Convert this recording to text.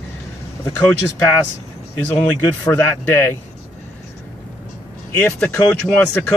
The coach's pass is only good for that day. If the coach wants to